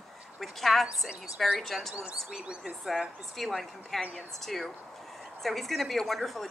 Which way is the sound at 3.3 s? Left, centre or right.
Centre.